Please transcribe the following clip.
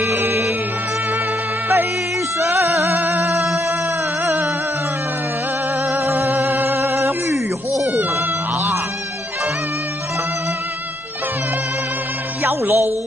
悲傷。如何啊？有路。